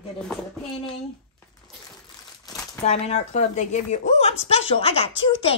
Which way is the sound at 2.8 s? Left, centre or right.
Left.